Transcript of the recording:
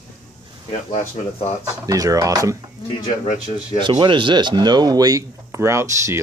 Yeah, last minute thoughts. These are awesome. TeeJet wrenches, yes. So what is this? No weight grout seal.